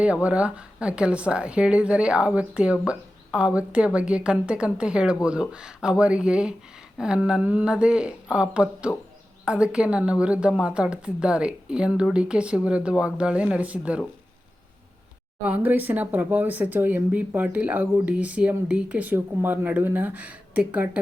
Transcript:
ಅವರ ಕೆಲಸ. ಹೇಳಿದರೆ ಆ ವ್ಯಕ್ತಿಯ ಬಗ್ಗೆ ಕಂತೆ ಕಂತೆ ಹೇಳಬಹುದು. ಅವರಿಗೆ ನನ್ನದೇ ಆಪತ್ತು. ಅದಕ್ಕೆ ನನ್ನ ವಿರುದ್ಧ ಮಾತಾಡ್ತಿದ್ದಾರೆ ಎಂದು ಡಿಕೆಶಿ ವಿರುದ್ಧ ವಾಗ್ದಾಳಿ ನಡೆಸಿದರು. ಕಾಂಗ್ರೆಸ್ಸಿನ ಪ್ರಭಾವಿ ಸಚಿವ ಎಂ. ಬಿ. ಪಾಟೀಲ್ ಹಾಗೂ ಡಿಸಿಎಂ ಡಿಕೆ ಶಿವಕುಮಾರ್ ನಡುವಿನ ತಿಕ್ಕಾಟ.